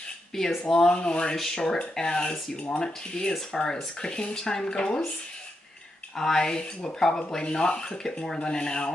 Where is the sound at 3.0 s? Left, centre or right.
Centre.